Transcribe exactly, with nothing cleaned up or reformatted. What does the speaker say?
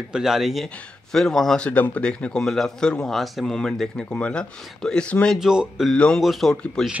पर जा रही है, फिर वहाँ से डंप देखने को मिल रहा, फिर वहाँ से मूवमेंट देखने को मिल रहा। तो इसमें जो लॉन्ग और शॉर्ट की पोजीशन।